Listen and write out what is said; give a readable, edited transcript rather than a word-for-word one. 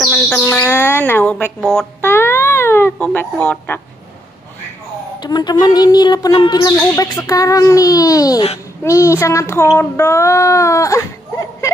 Teman-teman, nah Ubek botak, Ubek botak. Teman-teman, inilah penampilan Ubek sekarang nih. Nih sangat hodoh.